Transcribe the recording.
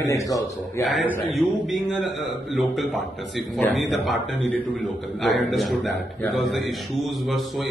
Next also. Yeah, and right. You being a local partner, see, for me the partner needed to be local. I understood that because the issues were so